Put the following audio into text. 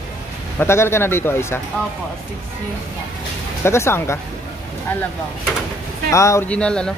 Matagal ka na dito, Aisa? Opo, 6 years na. Taga saan ka? Alabang. Ah, original ano?